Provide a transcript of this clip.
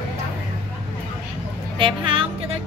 Đẹp không? Cho tao.